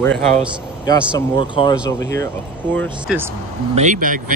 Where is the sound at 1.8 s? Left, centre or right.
Centre.